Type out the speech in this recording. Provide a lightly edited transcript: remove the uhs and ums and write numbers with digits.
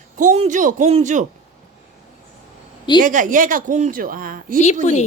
공주, 공주. 얘가 공주. 아, 이쁜이.